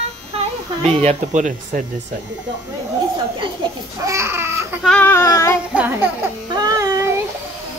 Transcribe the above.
Hi, hi. B, you have to put it set this side. It's okay, I take it. Hi. Hi. Hi.